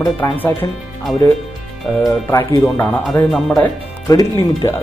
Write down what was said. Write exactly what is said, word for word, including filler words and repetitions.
നമ്മുടെ ട്രാൻസാക്ഷൻ അവർ ട്രാക്ക് ചെയ്തുകൊണ്ടാണ്. അതായത് നമ്മുടെ ക്രെഡിറ്റ് ലിമിറ്റ്.